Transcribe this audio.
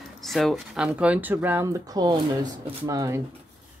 So I'm going to round the corners of mine.